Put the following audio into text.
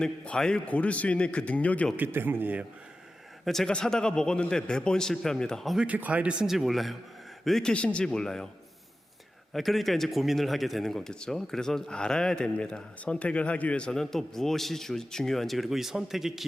과일 고를 수 있는 그 능력이 없기 때문이에요. 제가 사다가 먹었는데 매번 실패합니다. 아, 왜 이렇게 과일이 쓴지 몰라요. 왜 이렇게 신지 몰라요. 그러니까 이제 고민을 하게 되는 거겠죠. 그래서 알아야 됩니다. 선택을 하기 위해서는 또 무엇이 중요한지, 그리고 이 선택의